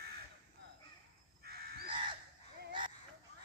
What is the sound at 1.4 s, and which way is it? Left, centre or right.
Crow, right.